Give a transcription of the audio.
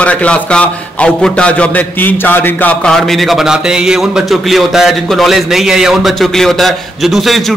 Class का output था जो अपने 3-4 दिन का आपका हर महीने का बनाते हैं। ये उन बच्चों के लिए होता है जिनको नॉलेज नहीं है, या उन बच्चों के लिए होता है जो दूसरे इंस्टीट्यूट।